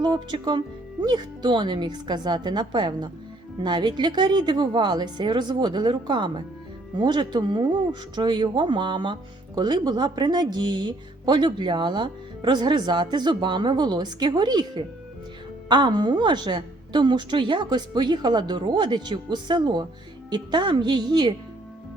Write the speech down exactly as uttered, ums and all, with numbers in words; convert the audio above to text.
Хлопчиком, ніхто не міг сказати напевно. Навіть лікарі дивувалися і розводили руками. Може, тому, що його мама, коли була при надії, полюбляла розгризати зубами волоські горіхи. А може, тому що якось поїхала до родичів у село, і там її